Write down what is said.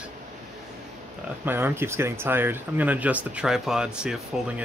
My arm keeps getting tired. I'm gonna adjust the tripod, see if holding it.